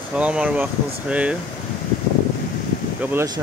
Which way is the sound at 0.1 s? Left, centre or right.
Centre.